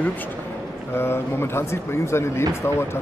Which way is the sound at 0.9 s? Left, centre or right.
Left.